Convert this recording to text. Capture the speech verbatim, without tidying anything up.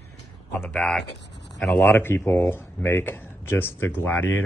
On the back. And a lot of people make just the Gladiator.